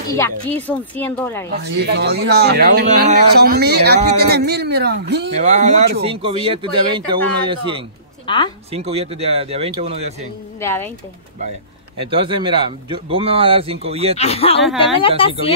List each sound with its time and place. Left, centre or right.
0.1 s speech: centre
1.5 s speech: right
5.4 s speech: right
8.3 s speech: centre
8.7 s speech: right
10.6 s speech: centre
12.1 s speech: right
14.1 s speech: left